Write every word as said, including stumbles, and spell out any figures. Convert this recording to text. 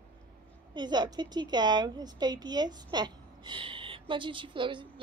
Is that pretty girl? It's baby Esme. Imagine she was.